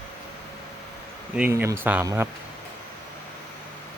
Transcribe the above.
ยิ่ง M3 ครับ